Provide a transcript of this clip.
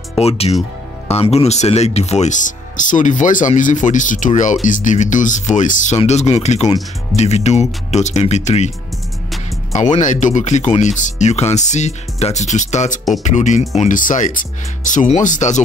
Audio. I'm going to select the voice. So the voice I'm using for this tutorial is Davido's voice. So I'm just going to click on davido.mp3. And when I double click on it, you can see that it will start uploading on the site. So once it has